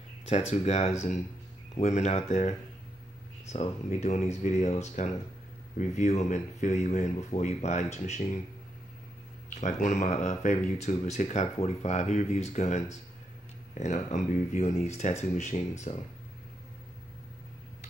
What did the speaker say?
Tattoo guys and women out there. So I'll be doing these videos, kind of review them and fill you in before you buy each machine. Like one of my favorite YouTubers, Hickok45, he reviews guns, and I'm gonna be reviewing these tattoo machines. So.